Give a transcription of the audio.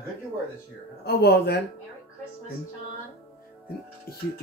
Good you were this year, huh? Oh, well then. Merry Christmas, John.